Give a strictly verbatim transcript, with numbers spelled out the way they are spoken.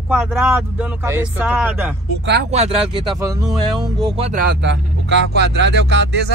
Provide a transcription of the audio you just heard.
Quadrado, dando cabeçada. É o carro quadrado que ele tá falando não é um Gol quadrado, tá? O carro quadrado é o carro.